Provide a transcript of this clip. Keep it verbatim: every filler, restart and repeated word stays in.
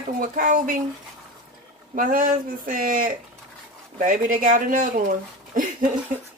With Kobe, my husband said, baby, they got another one.